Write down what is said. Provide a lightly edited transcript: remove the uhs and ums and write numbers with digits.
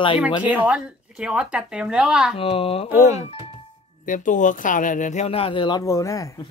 อะไร นี่มัน วะเนี่ย Chaos จัดเต็มแล้วอ่ะ โอ้อุ้ม เตรียมตัวหัวข่าวเลยเดี๋ยวเที่ยวหน้าเจอ Lost World แน่